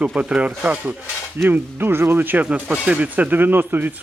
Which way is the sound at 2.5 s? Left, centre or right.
Centre.